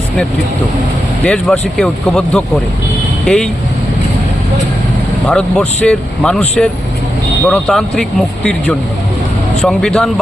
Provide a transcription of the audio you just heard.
নেতৃত্ব দেশবাসীকে ঐক্যবদ্ধ করে এই ভারতবর্ষের মানুষের গণতান্ত্রিক মুক্তির জন্য সংবিধান।